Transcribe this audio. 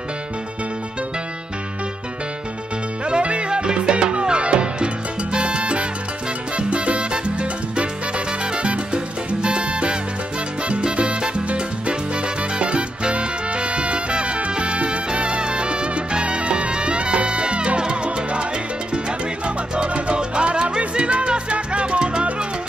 Te lo dije, Luisito. Para Luis y Lola se acabó la rumba.